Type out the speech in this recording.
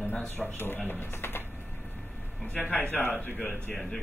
Non-structural elements. 我们先看一下这个剪这。